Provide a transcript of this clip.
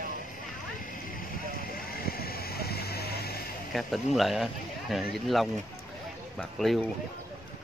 Các tỉnh lại Vĩnh Long, Bạc Liêu.